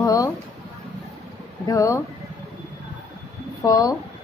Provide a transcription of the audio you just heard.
भ, ढ, फ.